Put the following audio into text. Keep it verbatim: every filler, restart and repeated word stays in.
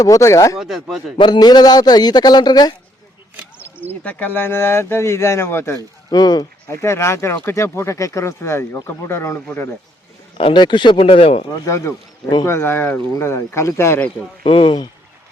పోతుంది కదా? పోతుంది, పోతుంది. మరి నీళ్ళ తాగుతా ఈత కళ్ళు అంటారుగా. ఈత కళ్ళైనా తాగుతుంది, ఇదైనా పోతుంది. ఉమ్. అయితే రాత్రి ఒక్కటే పూట ఎక్కర వస్తుంది అది, ఒక్క పూట రెండు పూటలే. అంటే ఎక్కువసేపు ఉండదేమో. వద్దు, ఎక్కువ తాగ- ఉండదు అది, కళ్ళు తయారవుతుంది. ఉమ్.